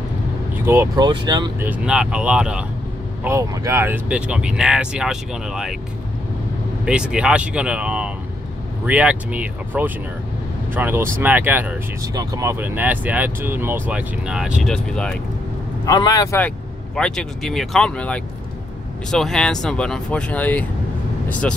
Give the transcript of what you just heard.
You go approach them, there's not a lot of, oh my God, this bitch gonna be nasty. How's she gonna like, basically, how's she gonna react to me approaching her, trying to go smack at her? She's gonna come off with a nasty attitude? Most likely not. She just be like, on matter of fact, white chicks give me a compliment, like, you're so handsome, but unfortunately, it's just